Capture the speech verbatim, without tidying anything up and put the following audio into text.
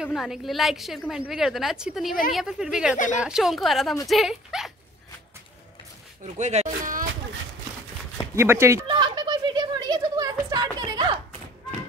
बनाने के लिए like share comment भी कर देना। अच्छी तो नहीं बनी है पर फिर भी कर देना, शौक आ रहा था मुझे। रुको ये बच्चे ब्लॉग में कोई वीडियो थोड़ी है जो तू ऐसे स्टार्ट करेगा।